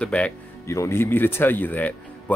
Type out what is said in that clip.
The back. You don't need me to tell you that.